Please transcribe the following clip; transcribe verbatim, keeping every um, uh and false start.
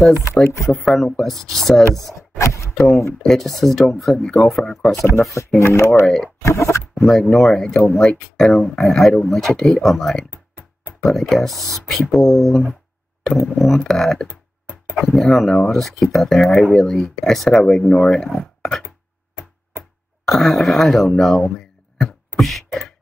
Says, like, for friend request, it just says, don't, it just says don't send me girlfriend request. I'm gonna freaking ignore it. I'm gonna ignore it. I don't like, I don't, I, I don't like to date online. But I guess people don't want that. I mean, I don't know. I'll just keep that there. I really, I said I would ignore it. I, I don't know, man.